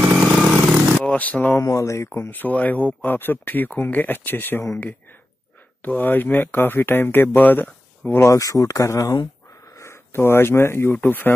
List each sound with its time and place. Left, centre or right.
0.1 s vehicle: centre
1.0 s speech: centre
1.6 s speech: left
5.8 s speech: left
8.2 s speech: left
9.8 s speech: left